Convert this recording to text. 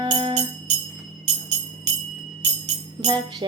ಭಕ್ಷ.